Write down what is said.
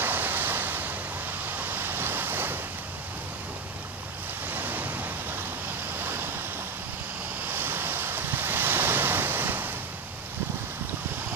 (no speech)